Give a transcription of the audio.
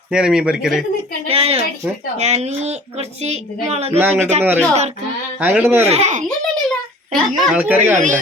ഞാൻ മീൻ പൊരിക്കല്. ഞാൻ കുറച്ച് മുളക്. എന്നാ അങ്ങോട്ടൊന്ന് പറയും, അങ്ങോട്ടൊന്ന് പറയും, ആൾക്കാര് കാണണ്ടേ?